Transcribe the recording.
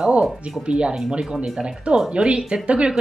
を自己 PR に盛り込んでいただくと、より説得力